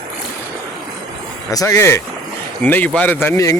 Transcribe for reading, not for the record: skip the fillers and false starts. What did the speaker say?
அசாகே, இன்னைக்கு பாரு தண்ணி எங்கே.